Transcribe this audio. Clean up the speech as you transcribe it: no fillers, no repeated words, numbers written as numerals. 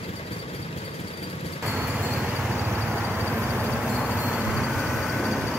(no speech)